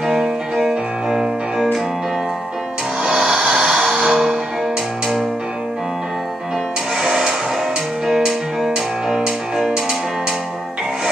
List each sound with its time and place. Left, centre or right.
0.0 s music: centre
3.0 s music: centre
7.0 s music: centre